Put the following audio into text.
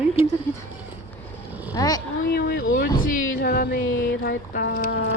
괜찮아, 괜찮아. 어이, 어이, 옳지. 잘하네. 다 했다.